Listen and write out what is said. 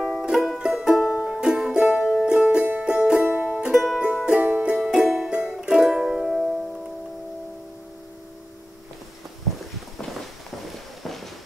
(no speech)